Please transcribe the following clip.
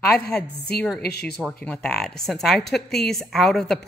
I've had zero issues working with that. Since I took these out of the